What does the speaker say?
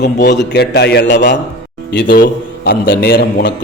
போது கேட்டாய் அல்லவா? இதோ அந்த நேரம் உனக்கு.